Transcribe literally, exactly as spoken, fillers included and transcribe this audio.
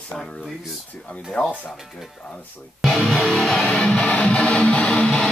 Sounded really good too. I mean, they all sounded good, honestly.